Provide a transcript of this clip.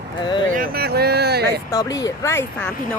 เออ สวยงามมากเลย ไร่สตรอเบอรี่ไร่สามพี่น้อง